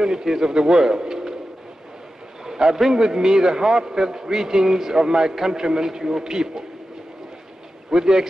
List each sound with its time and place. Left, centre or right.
0.0 s a man's voice: centre
2.4 s a man's voice: centre
7.9 s a man's voice: right